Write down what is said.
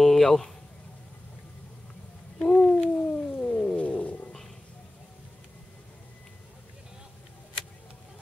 有。